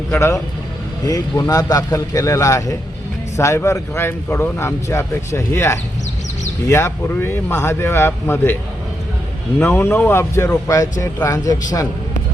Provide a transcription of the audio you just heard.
कडं ही गुन्हा दाखल केलेला आहे. सायबर क्राईमकडून आमची अपेक्षा ही आहे की यापूर्वी महादेव ॲपमध्ये 9-9 अब्ज रुपयाचे ट्रान्झॅक्शन.